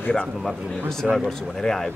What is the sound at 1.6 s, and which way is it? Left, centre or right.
Speech, centre.